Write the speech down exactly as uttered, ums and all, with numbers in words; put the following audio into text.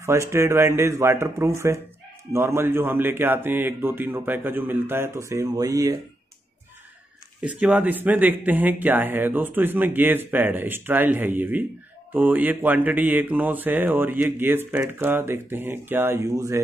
First aid bandage waterproof है, normal जो हम लेके आते हैं एक दो तीन रुपए का जो मिलता है, तो सेम वही है। इसके बाद इसमें देखते हैं क्या है दोस्तों। इसमें गेज पैड है, स्ट्राइल है ये भी। तो ये क्वांटिटी एक नौ है और ये गेज पैड का देखते हैं क्या यूज़ है।